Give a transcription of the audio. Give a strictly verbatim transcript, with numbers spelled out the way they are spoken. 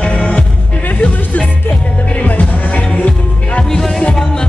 Primeiro filmas tu, quem é que canta primeiro? O Igor é que filma.